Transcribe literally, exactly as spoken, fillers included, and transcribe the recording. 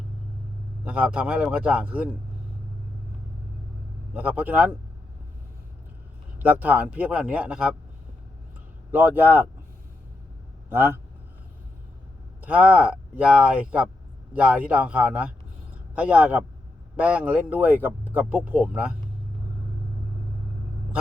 นะครับทำให้อะไรมันกระจ่างขึ้น นะครับ เพราะฉะนั้น หลักฐานเพียบขนาดนี้นะครับ รอดยาก นะ ถ้ายายกับยายที่ดาวอังคารนะ ถ้ายายกับแป้งเล่นด้วยกับกับพวกผมนะ